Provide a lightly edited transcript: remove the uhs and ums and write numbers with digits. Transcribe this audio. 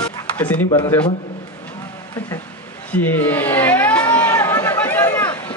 Kesini bareng siapa? Pacar. Cie.